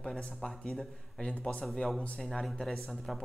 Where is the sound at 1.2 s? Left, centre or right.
Left.